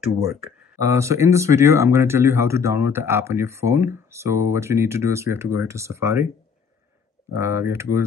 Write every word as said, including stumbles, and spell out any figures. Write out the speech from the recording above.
to work. Uh, so in this video, I'm gonna tell you how to download the app on your phone. So what we need to do is we have to go ahead to Safari. Uh, we have to go